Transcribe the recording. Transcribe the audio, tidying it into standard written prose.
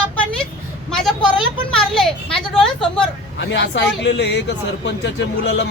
बापांनीच माझ्या पोराला पण मारले माझ्या डोळ्यासमोर. आम्ही असं ऐकलेलं आहे का सरपंचाच्या मुलाला.